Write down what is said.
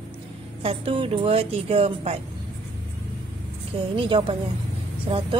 1, 2, 3, 4. Okey, ini jawapannya. 100.